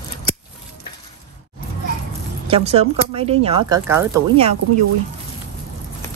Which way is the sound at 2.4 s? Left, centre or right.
Centre.